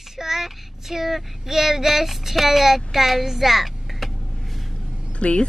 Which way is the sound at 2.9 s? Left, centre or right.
Centre.